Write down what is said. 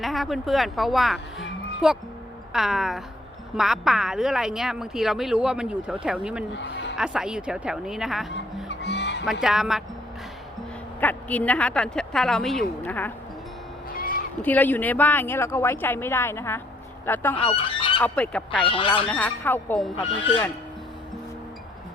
นะคะเพื่อนๆ เพราะว่า พวก หมาป่าหรืออะไรเงี้ยบางทีเราไม่รู้ว่ามันอยู่แถวๆนี้มันอาศัยอยู่แถวๆนี้นะคะ มันจะมา กัดกินนะคะ ตอนถ้าเราไม่อยู่นะคะ บางทีเราอยู่ในบ้านเงี้ยเราก็ไว้ใจไม่ได้นะคะ เราต้องเอาเป็ดกับไก่ของเรานะคะ เข้ากรงค่ะเพื่อนๆ